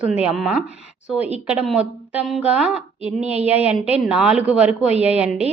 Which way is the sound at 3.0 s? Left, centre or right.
Left.